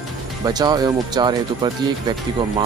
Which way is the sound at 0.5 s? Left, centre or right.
Centre.